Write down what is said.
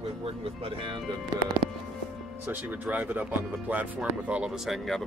Working with Bud Hand, and so she would drive it up onto the platform with all of us hanging out of